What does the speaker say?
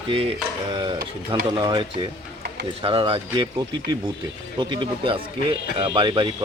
কে সিদ্ধান্ত নেওয়া হয়েছে যে সারা রাজ্যে প্রতিটি বুথে আজকে বাড়ি বাড়ি।